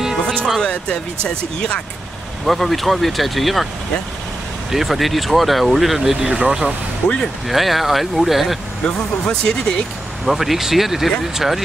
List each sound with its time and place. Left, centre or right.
0.6 s speech: centre
2.4 s speech: centre
4.6 s speech: centre
6.2 s speech: centre
7.4 s speech: centre
8.8 s speech: centre
10.2 s speech: centre